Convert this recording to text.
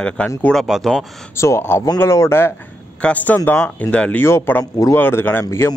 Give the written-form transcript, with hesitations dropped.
கண் கூட பார்த்தோம். ஸோ அவங்களோட கஷ்டம்தான் இந்த லியோ படம் உருவாகிறதுக்கான மிக